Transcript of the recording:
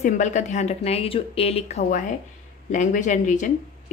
symbol का ध्यान रखना है, ये जो ए लिखा हुआ है language and reason,